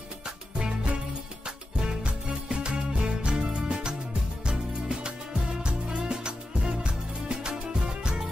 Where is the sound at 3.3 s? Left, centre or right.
Right.